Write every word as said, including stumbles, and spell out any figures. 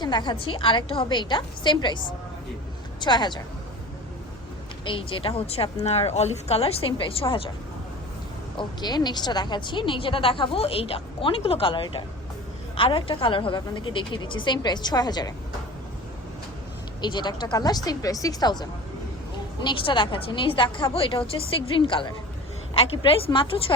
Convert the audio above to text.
দেখাচ্ছি, আরেকটা হবে এটা, সেম প্রাইস ছয় হাজার। এই যেটা হচ্ছে আপনার olive colour, same price ছয় হাজার। ওকে, নেক্সটটা দেখাচ্ছি। নেক্সট যেটা দেখাবো এইটা, অনেকগুলো কালার, এটার আরও একটা কালার হবে, আপনাদেরকে দেখিয়ে দিচ্ছি, সেম প্রাইস ছয় হাজারে। এই যেটা একটা colour, same price six thousand. নেক্সটটা দেখাচ্ছি, নেক্সট দেখাবো এটা হচ্ছে sea green colour, একই প্রাইস মাত্র ছয়।